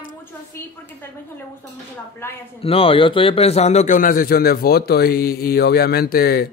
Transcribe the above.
Mucho así porque tal vez no le gusta mucho la playa. ¿Sí? No, yo estoy pensando que es una sesión de fotos y obviamente.